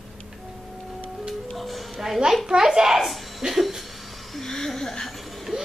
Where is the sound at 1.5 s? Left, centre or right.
Centre.